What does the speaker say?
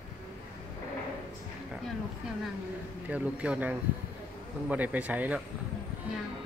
เที่ยวลุกเที่ยวนั่ง เที่ยวลุกเที่ยวนั่ง มันบ่ได้ไปไสเนาะ ย่าง